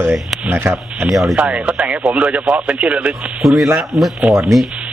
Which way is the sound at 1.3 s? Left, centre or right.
Centre.